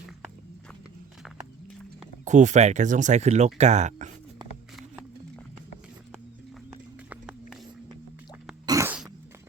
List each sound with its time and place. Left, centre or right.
2.0 s speech: right
7.1 s a sound: centre
8.6 s cough: centre